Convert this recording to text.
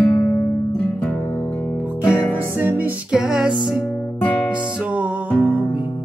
Por que você me esquece e some?